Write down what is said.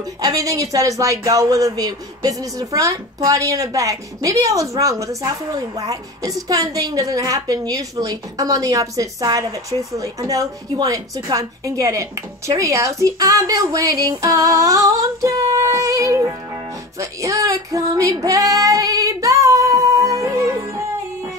Everything you said is like go with a view. Business in the front, party in the back. Maybe I was wrong, was this outfit really whack? This kind of thing doesn't happen usually. I'm on the opposite side of it, truthfully. I know you want it, so come and get it. Cheerio. See, I've been waiting all day for you to call me baby.